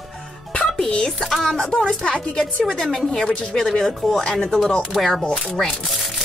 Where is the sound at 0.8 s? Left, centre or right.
Left; by 5.2 s centre.